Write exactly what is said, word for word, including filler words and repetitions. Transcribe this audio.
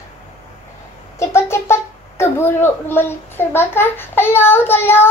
Cepat-cepat, keburu rumah terbakar. Tolong, tolong.